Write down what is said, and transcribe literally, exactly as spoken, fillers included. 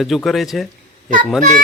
રજૂ કરે છે. એક મંદિર.